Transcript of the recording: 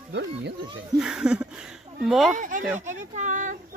Dormindo, gente. Morreu. Ele tá.